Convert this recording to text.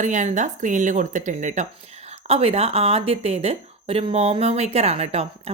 ഞാനിതാ സ്ക്രീനിൽ കൊടുത്തിട്ടുണ്ട് കേട്ടോ. അപ്പോൾ ഇതാ ആദ്യത്തേത് ഒരു മോമോ മേക്കറാണ് കേട്ടോ.